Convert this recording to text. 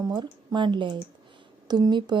समोर मांडले आहेत. तुम्ही पण.